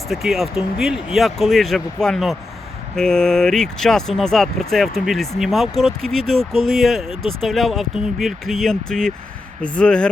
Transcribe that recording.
Такий автомобіль. Я коли вже буквально рік часу назад про цей автомобіль знімав коротке відео, коли доставляв автомобіль клієнтові з